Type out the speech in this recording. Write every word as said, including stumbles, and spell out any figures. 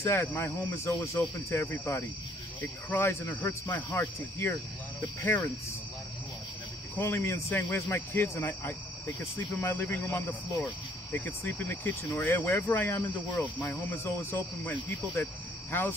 Said, my home is always open to everybody. It cries and it hurts my heart to hear the parents calling me and saying, "Where's my kids?" And I, I they could sleep in my living room on the floor. They could sleep in the kitchen or wherever I am in the world. My home is always open when people that house.